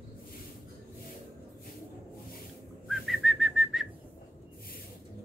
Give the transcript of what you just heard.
(no speech)